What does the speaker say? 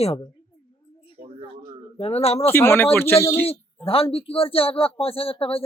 হবে। কেননা আমরা কি মনে 5.5 বিঘা করছেন? জমি ধান বিক্রি করেছি 1,05,000 টাকা।